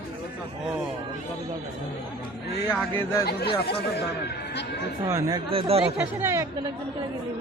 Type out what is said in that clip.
এই আগে যায় যদি আপনাদের দাঁড়ান কিছু হয় না, এক জায়গায় দাঁড়া। একজন একজন করে গেলি।